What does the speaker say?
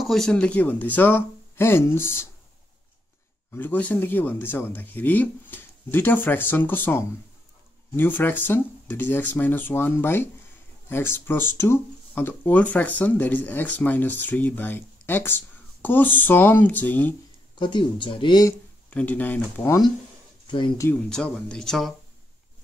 क्वेसनले के भन्दैछ? हेन्स हामीले क्वेसनले के भन्दैछ भन्दाखेरि दुईटा फ्र्याक्सनको sum, new fraction that is x minus 1 by x plus 2 अन्त old fraction that is x minus 3 by x को सम चाहिँ कति हुन्छ अरे? 29 upon 20 हुन्छ भन्दैछ।